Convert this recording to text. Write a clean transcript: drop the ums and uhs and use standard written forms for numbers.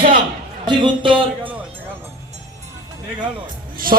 আসাম। সঠিক উত্তর।